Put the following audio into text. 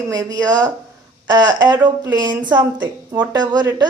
maybe a aeroplane, something, whatever it is.